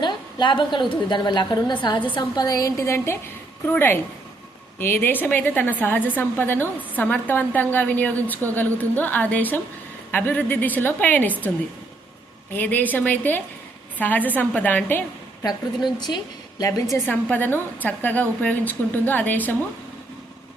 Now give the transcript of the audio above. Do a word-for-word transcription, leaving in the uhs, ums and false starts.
లాభం కలుగుతుంది. దానివల్ల అక్కడ ఉన్న సహజ సంపద ఏంటిదంటే క్రూడ్ ఆయిల్. ఏ దేశమైతే తన సహజ సంపదను సమర్థవంతంగా వినియోగించుకోగలుగుతుందో ఆ దేశం అభివృద్ధి దిశలో పయనిస్తుంది. ఏ దేశమైతే సహజ సంపద అంటే ప్రకృతి నుంచి లభించే సంపదను చక్కగా ఉపయోగించుకుంటుందో ఆ దేశము.